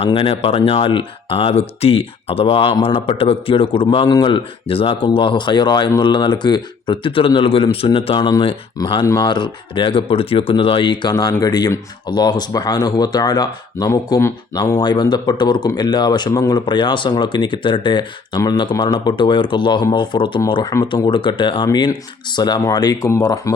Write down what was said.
അങ്ങനെ പറഞ്ഞാൽ ആ വ്യക്തി അഥവാ മരണപ്പെട്ട വ്യക്തിയുടെ കുടുംബാംഗങ്ങൾ ജസാക്കുല്ലാഹു ഖൈറ എന്നുള്ള നിലക്ക് പ്രത്യുത്തരം നൽകലും സുന്നത്താണെന്ന് മഹാന്മാർ രേഖപ്പെടുത്തി വെക്കുന്നതായി കാണാൻ കഴിയും. അള്ളാഹു സുബ്ഹാനഹു വതആല നമുക്കും നാമുമായി ബന്ധപ്പെട്ടവർക്കും എല്ലാ വിഷമങ്ങളും പ്രയാസങ്ങളൊക്കെ നീക്കിത്തരട്ടെ. നമ്മളിൽ നിന്നൊക്കെ മരണപ്പെട്ടു പോയവർക്ക് അള്ളാഹു മഗ്ഫിറത്തും റഹ്മത്തും കൊടുക്കട്ടെ. ആമീൻ. അസ്സലാമു അലൈക്കും വറഹ്മ.